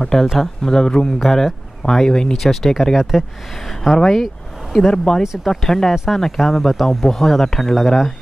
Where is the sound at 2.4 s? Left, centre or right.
Centre.